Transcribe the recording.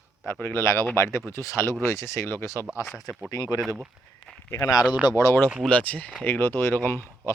তারপরে এগুলো লাগাবো। বাড়িতে প্রচুর শালুক রয়েছে, সেগুলোকে সব আস্তে আস্তে পটিং করে দেবো। এখানে আরও দুটো বড় বড় ফুল আছে, এগুলো তো এরকম।